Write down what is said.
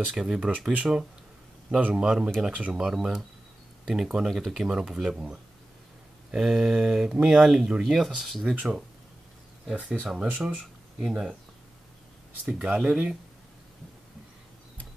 Συσκευή μπρος πίσω, να ζουμάρουμε και να ξεζουμάρουμε την εικόνα και το κείμενο που βλέπουμε. Μία άλλη λειτουργία θα σας δείξω ευθύς αμέσως, είναι στην Gallery.